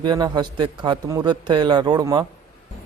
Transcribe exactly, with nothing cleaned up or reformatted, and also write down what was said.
હસ્તે ખાતમુહૂર્ત થયેલા રોડમાં.